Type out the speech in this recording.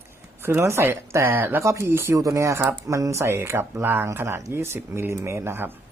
คือแล้วมันใส่แต่แล้วก็ PEQ ตัวเนี้ยครับ มันใส่กับรางขนาด 20มิลลิเมตรนะครับ